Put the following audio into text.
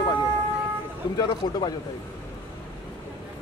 पाहिजे होता, तुमच्यावर फोटो पाहिजे होता एक.